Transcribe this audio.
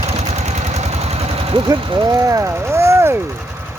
ลุกขึ้น เออ เออ